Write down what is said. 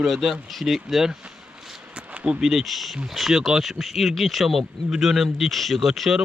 Burada çilekler. Bu bile çiçek açmış. İlginç ama bu dönemde çiçek açar.